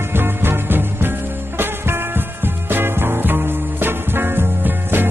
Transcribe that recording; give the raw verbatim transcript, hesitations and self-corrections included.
(no speech)